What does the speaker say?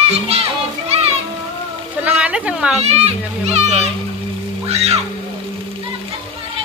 Senengane sing Malkis ya, padha.